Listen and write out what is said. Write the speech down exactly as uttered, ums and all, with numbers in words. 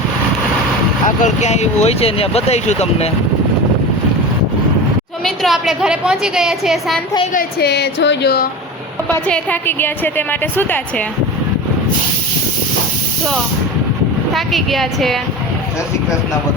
આગળ ક્યાં એવું હોય છે ત્યાં બતાવીશું તમને. જો મિત્રો, આપણે ઘરે પહોંચી ગયા છે. શાંત થઈ ગઈ છે, જોજો. પપ્પા છે થાકી ગયા છે, તે માટે સૂતા છે. જો, થાકી ગયા છે. જય શ્રી કૃષ્ણ.